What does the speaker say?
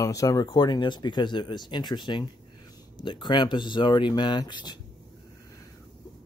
So I'm recording this because it was interesting that Krampus is already maxed.